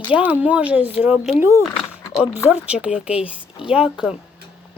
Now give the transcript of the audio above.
Я, може, зроблю обзорчик якийсь, як.